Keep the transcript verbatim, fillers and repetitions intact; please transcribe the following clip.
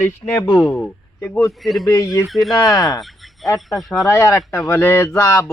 নেবো, সে গুচ্ছির বেরিয়েছে না, একটা সরাই আর একটা বলে যাব।